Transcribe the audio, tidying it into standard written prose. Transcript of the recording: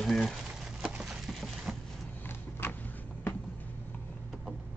Here.